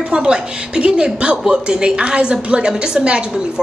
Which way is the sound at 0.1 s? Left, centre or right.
Centre.